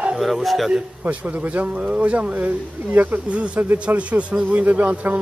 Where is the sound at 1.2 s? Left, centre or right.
Right.